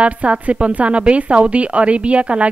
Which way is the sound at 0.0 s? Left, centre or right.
Right.